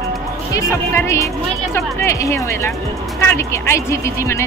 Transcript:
ये सबकर ही सबके यही होएला। काल के आई जी दीदी माने।